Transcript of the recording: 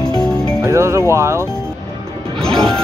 Like those are wild.